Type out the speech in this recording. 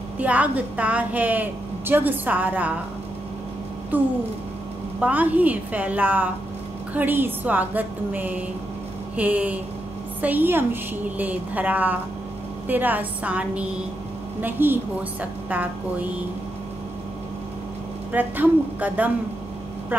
त्यागता है जग सारा, तू बाहें फैला खड़ी स्वागत में। हे संयमशीले धरा, तेरा सानी नहीं हो सकता कोई। प्रथम कदम।